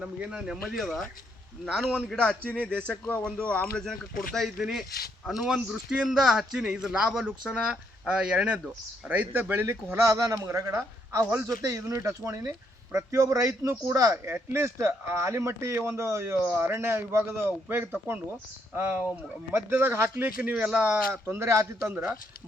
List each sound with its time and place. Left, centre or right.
0.0 s speech: centre; by 9.6 s right
9.6 s a woman's voice: right
14.3 s speech: right
20.2 s speech: centre
21.1 s speech: right